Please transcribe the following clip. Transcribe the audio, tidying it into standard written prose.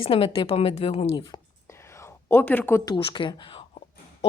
Різними типами двигунів. Опір котушки.